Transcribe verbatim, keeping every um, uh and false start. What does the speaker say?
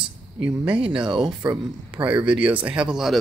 You may know from prior videos, I have a lot of